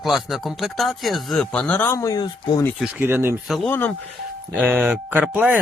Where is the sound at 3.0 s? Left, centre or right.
Right.